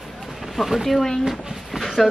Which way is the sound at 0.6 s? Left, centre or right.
Centre.